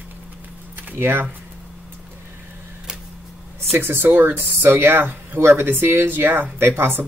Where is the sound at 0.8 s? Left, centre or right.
Right.